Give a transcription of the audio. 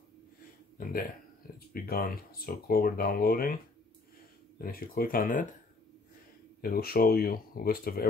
And there, it's begun. So Clover downloading. And if you click on it, it'll show you a list of